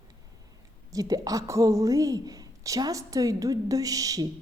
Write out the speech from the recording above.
Діти, а коли часто йдуть дощі?